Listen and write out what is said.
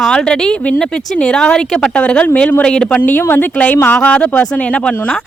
already விண்ணப்பிச்சு நிராகரிக்கப்பட்டவர்கள் மேல்முறையீடு பண்ணியும் வந்து கிளைம் ஆகாத பர்சன் என்ன பண்ணணும்னா